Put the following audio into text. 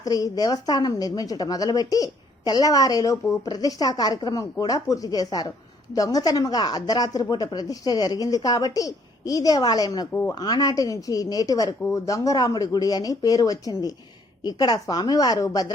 దేవస్థానం నిర్మించటం మొదలుపెట్టి తెల్లవారేలోపు ప్రతిష్టా కార్యక్రమం కూడా పూర్తి చేశారు. దొంగతనముగా అర్ధరాత్రిపూట ప్రతిష్ఠ జరిగింది కాబట్టి ఈ దేవాలయమునకు ఆనాటి నుంచి నేటి వరకు దొంగరాముడి గుడి అని పేరు వచ్చింది. ఇక్కడ స్వామివారు.